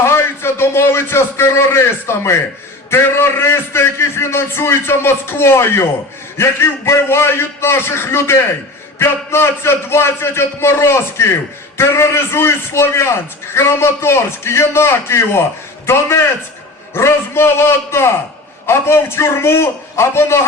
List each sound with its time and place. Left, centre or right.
0.0 s a man's voice: left